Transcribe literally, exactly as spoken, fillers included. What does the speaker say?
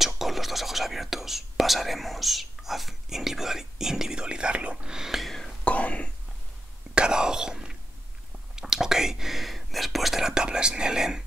Con los dos ojos abiertos pasaremos a individualizarlo con cada ojo. Ok, después de la tabla Snellen.